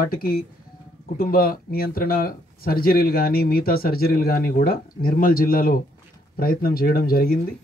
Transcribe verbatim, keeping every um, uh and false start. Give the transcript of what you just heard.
వాటికి కుటుంబ నియంత్రణ సర్జరీలు కానీ మిగతా సర్జరీలు కానీ కూడా నిర్మల్ జిల్లాలో ప్రయత్నం చేయడం జరిగింది.